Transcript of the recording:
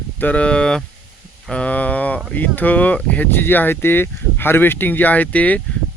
तर इथं ह्याची जी आहे ते हार्वेस्टिंग जे आहे ते.